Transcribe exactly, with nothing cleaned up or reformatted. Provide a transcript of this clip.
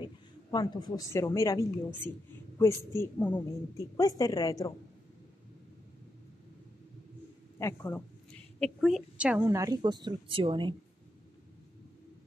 Quanto fossero meravigliosi questi monumenti. Questo è il retro, eccolo. E qui c'è una ricostruzione.